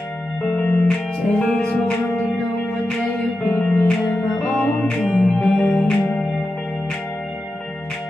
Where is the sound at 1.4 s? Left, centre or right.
Centre.